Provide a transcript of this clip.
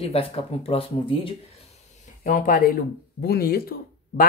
Vai ficar para um próximo vídeo. É um aparelho bonito,